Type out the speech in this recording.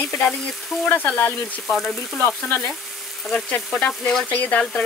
यहीं पे डालेंगे थोड़ा सा लाल मिर्ची पाउडर, बिल्कुल ऑप्शनल है, अगर चटपटा फ्लेवर चाहिए दाल।